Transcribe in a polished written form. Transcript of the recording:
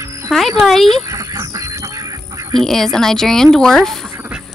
Hi, buddy. He is a Nigerian dwarf.